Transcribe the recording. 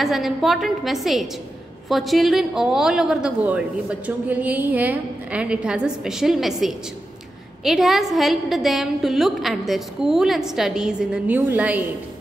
Has an important message for children all over the world. ये बच्चों के लिए ही है and it has a special message. It has helped them to look at their school and studies in a new light.